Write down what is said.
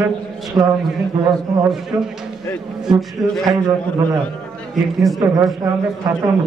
Qishlog'imizning duosini olish uchun u kishi xayriyatni bilar. Ikkinchisi Ravshanov Hasan.